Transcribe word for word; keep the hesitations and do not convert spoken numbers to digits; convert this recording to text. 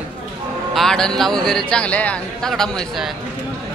आडनला वगैरे चांगले आहे आणि तगडा म्हैस आहे.